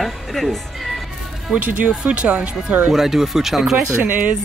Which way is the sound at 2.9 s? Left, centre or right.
Centre.